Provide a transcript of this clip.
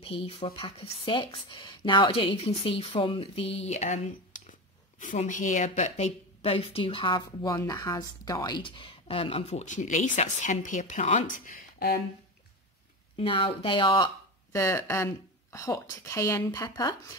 for a pack of 6. Now, I don't know if you can see from the from here, but they both do have one that has died, unfortunately. So that's 10p a plant. Now, they are the hot cayenne pepper.